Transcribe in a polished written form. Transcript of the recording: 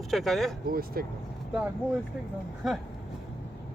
Czeka, nie? Buły stygną. Tak, muły stygną.